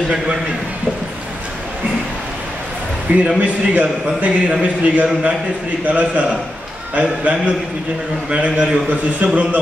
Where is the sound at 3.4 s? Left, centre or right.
Right.